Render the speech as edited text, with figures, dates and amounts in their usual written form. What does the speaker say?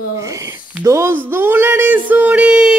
$2, Uri.